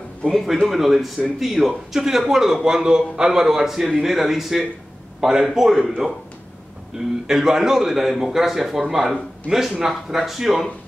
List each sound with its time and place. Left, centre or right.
0.7 s speech: centre
6.9 s a man's voice: centre